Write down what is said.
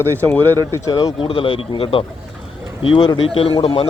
ഏകദേശം ഒരിരട്ടി ചിലവ് കൂടുതലായിരിക്കും കേട്ടോ. ഈ ഒരു ഡീറ്റെയിലും കൂടെ.